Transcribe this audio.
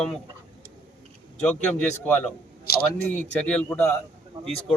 జోక్యం చేసుకోవాలో అవన్నీ చర్యలు కూడా తీసుకో.